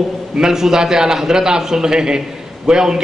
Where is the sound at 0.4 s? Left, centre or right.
Centre.